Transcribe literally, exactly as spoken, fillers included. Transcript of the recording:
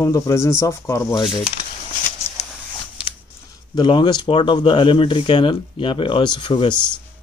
The presence of carbohydrate. The longest part of the alimentary canal, यहाँ पे oesophagus.